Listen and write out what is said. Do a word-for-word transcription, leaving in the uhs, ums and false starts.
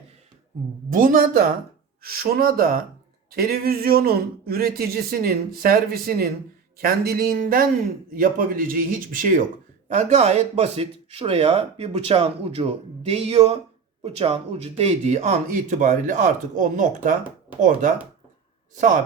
Buna da şuna da televizyonun üreticisinin, servisinin kendiliğinden yapabileceği hiçbir şey yok. Yani gayet basit. Şuraya bir bıçağın ucu değiyor. Bıçağın ucu değdiği an itibariyle artık o nokta orada sabit.